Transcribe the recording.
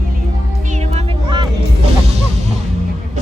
พี่นึกว่าเป็นพ่อ